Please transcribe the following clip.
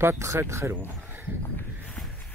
Pas très très loin.